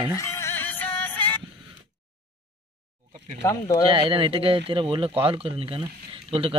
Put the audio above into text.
ना. क्या आयला नाही तर काय, तेरा बोललं कॉल कर का ना बोलतो.